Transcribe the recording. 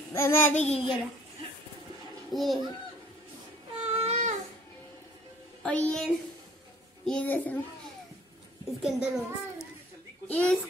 मैं भी गिर गया था। ये और ये जैसे इसके अंदर हो। ये।